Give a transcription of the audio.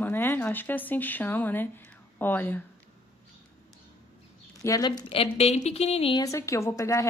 Né? Acho que é assim que chama, né? Olha. E ela é bem pequenininha essa aqui. Eu vou pegar.